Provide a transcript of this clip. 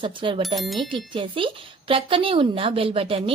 Subscribe బటన్ని click చేసి ప్రక్కనే ఉన్న బెల్ బటన్ని.